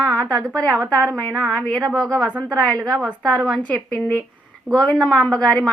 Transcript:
తదుపరి అవతారమైన వీరభోగ వసంతరాయలుగా వస్తారు అని చెప్పింది. గోవిందమాంబ గారి.